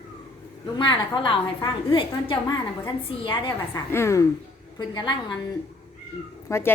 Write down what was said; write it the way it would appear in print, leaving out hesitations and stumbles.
ลงมาแล้วเขาเล่าให้ฟังเอ้ยตอนเจ้ามาน่ะบ่ทันเสียได้ว่าซั่น อืม เพิ่นกำลังมัน หัวใจ